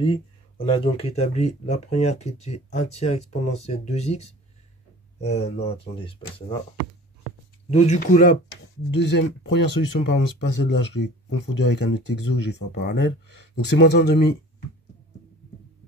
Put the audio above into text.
On a donc établi la première qui était 1 tiers exponentielle 2x. Non, attendez, c'est pas celle-là. Donc du coup, la première solution, pardon, c'est pas celle-là, je l'ai confondu avec un autre exo que j'ai fait en parallèle. Donc c'est moins 1,5.